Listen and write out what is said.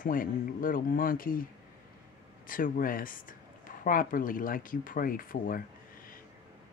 Quinton, little monkey, to rest properly like you prayed for.